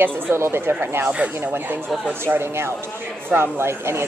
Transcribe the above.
Guess it's a little bit different now, but you know, when things were first starting out from like any of